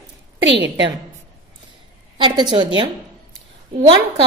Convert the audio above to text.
3 കിട്ടും. അടുത്ത ചോദ്യം, 1.